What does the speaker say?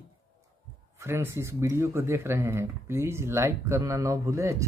Friends, इस video को देख रहे हैं, प्लीज़ लाइक करना न भूलें।